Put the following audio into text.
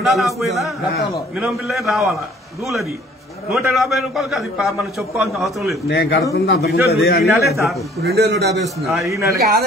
రాకపోయినా minimum bill అయినా రావాలా, రూల్ అది. 150 రూపాయలకి అది మనం చెప్పుకోవాల్సిన అవసరం లేదు. నేను కడుతుంది అంతకుముందు అదే అని ఈ నెలే సార్. 2150 వస్తుంది. ఈ నెల.